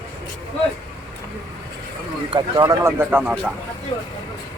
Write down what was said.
ഈ കച്ചവടങ്ങൾ എന്തൊക്കെയാ നോക്കാം.